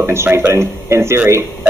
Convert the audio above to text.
constraints, but in theory,